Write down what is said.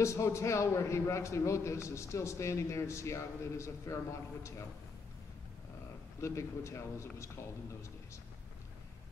This hotel where he actually wrote this is still standing there in Seattle. It is a Fairmont Hotel, Olympic Hotel as it was called in those days.